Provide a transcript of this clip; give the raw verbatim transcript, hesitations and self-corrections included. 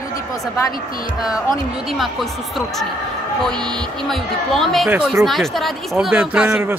Ljudi pozabaviti uh, onim ljudima koji su stručni, koji imaju diplome, koji znaju Bez struke. šta rade. Iskreno da Ovde je vam kažem, trener.